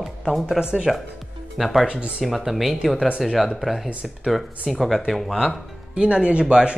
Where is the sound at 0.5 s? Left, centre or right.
Centre.